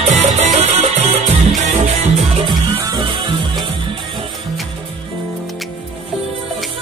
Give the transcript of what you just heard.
(no speech)